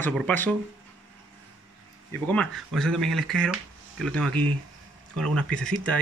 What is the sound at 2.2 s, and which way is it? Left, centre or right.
Speech, centre.